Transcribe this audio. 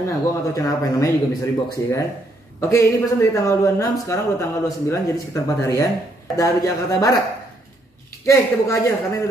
Nah, gue nggak tahu channel apa yang namanya juga mystery box ya kan. Oke, ini pesan dari tanggal 26, sekarang udah tanggal 29, jadi sekitar 4 harian dari Jakarta Barat. Oke, kita buka aja karena ini.